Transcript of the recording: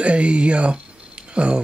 A